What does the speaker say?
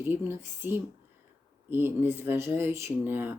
Потрібно всім. І незважаючи на